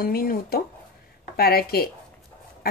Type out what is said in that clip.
Un minuto para que